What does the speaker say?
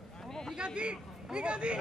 Diganti, diganti.